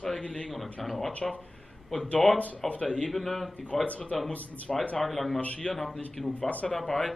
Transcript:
Israel gelegen oder eine kleine Ortschaft. Und dort auf der Ebene, die Kreuzritter mussten 2 Tage lang marschieren, hatten nicht genug Wasser dabei.